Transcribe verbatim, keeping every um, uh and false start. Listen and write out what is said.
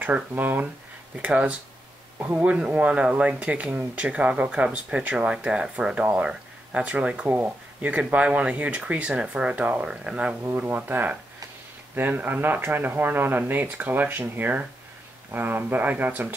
Turk Lown, because who wouldn't want a leg-kicking Chicago Cubs pitcher like that for a dollar? That's really cool. You could buy one with a huge crease in it for a dollar, and I, who would want that? Then I'm not trying to horn on a Nate's collection here, um, but I got some.